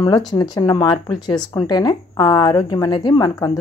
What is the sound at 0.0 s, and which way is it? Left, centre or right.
A woman's voice, centre.